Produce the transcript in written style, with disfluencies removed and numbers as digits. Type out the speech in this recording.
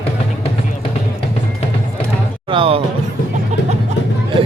આવો.